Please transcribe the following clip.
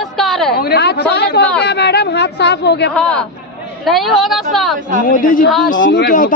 है। हाथ साफ हो गया मैडम, हाथ साफ हो गया। हाँ, नहीं होगा साफ। मोदी जी विष्णु के।